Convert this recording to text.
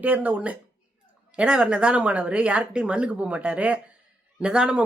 இருந்த ஒண்ணு. ஏன்னா இவர் நிதானமானவர், யாருக்கிட்டையும் மல்லுக்கு போக மாட்டாரு, நிதானமா.